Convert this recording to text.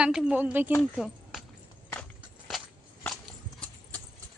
Aunty বকবে কিন্তু।